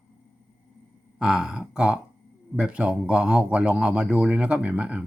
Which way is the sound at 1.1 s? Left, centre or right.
Centre.